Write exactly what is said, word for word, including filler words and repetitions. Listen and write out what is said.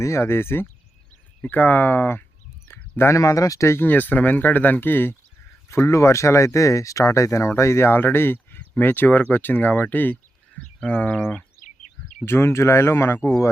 అదేసి ఇక దాన్ని మాత్రం స్టేకింగ్ చేస్తున్నాం, ఎందుకంటే దానికి ఫుల్ వర్షాలు అయితే స్టార్ట్ అవుతాయి అనమాట. ఇది ఆల్రెడీ మే చివరికి వచ్చింది కాబట్టి జూన్ జూలైలో మనకు.